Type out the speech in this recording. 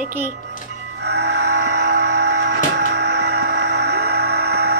Mickey.